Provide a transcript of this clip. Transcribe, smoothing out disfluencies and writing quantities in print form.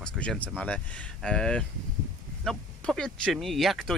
Płaskoziemcem, ale no powiedzcie mi, jak to